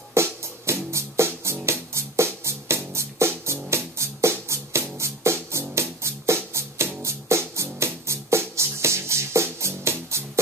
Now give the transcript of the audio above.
(no speech)